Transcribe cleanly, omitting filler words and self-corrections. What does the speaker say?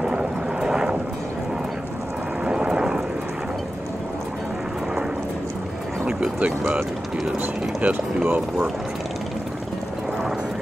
The only good thing about it is he has to do all the work.